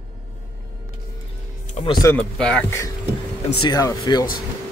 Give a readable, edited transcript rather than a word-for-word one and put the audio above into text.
I'm gonna sit in the back and see how it feels.